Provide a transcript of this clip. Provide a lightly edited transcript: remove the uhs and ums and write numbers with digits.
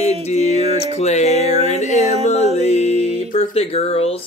Dear Claire and Emily. Birthday girls.